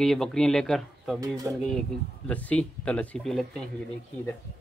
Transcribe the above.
ये बकरियां लेकर, तो अभी बन गई है लस्सी, तो लस्सी पी लेते हैं। ये देखिए इधर।